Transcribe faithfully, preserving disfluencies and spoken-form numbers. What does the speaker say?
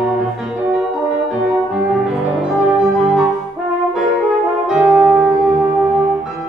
(no speech)